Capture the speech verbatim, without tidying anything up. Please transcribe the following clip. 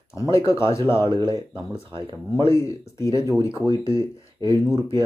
നമ്മളെയൊക്കെ കാശുള്ള ആളുകളെ നമ്മൾ സഹായിക്കണം. നമ്മൾ സ്ഥിരം ജോലിക്ക് പോയിട്ട് എഴുന്നൂറ് റുപ്യ.